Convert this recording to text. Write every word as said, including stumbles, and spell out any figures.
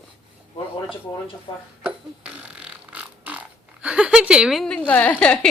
오- 오른쪽 봐, 오른쪽 봐. 재밌는 거야.